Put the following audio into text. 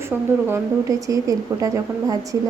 সুন্দর গন্ধ উঠেছে তেলপোটা যখন ভাজছিলাম।